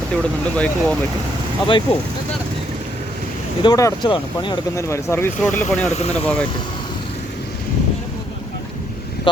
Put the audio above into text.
വിടുന്നുണ്ട്, ബൈക്ക് പോകാൻ പറ്റും. ആ ബൈക്ക് പോകും. ഇതിവിടെ അടച്ചതാണ്, പണി നടക്കുന്നതിന് ഭാഗം, സർവീസ് റോഡിൽ പണി നടക്കുന്നതിന്റെ ഭാഗമായിട്ട്.